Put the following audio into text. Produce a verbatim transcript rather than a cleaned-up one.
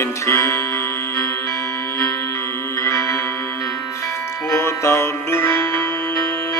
体，我道路。